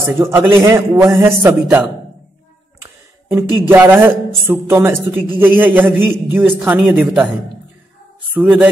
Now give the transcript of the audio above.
जो अगले हैं वह है सविता। इनकी 11 सूक्तों में स्तुति की गई है। यह भी द्विस्थानीय देवता है। सूर्योदय।